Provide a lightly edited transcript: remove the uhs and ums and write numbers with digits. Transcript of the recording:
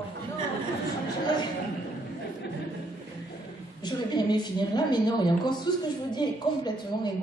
J'aurais bien aimé finir là, mais non, et encore, tout ce que je vous dis est complètement